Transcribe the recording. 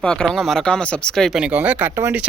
பார்க்குறவங்க மறக்காமல் சப்ஸ்கிரைப் பண்ணிக்கோங்க. கட்டவண்டி.